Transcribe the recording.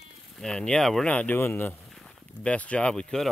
And yeah, we're not doing the best job we could.